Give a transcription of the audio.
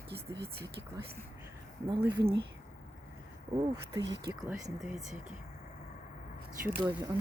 Якісь, дивіться, які класні. Наливні. Ух ти, які класні, дивіться, які чудові.